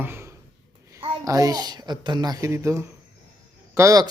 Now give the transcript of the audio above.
આયુષ અત્તર નાખી દીધો. કયો?